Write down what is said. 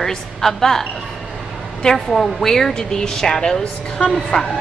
Above. Therefore, where do these shadows come from?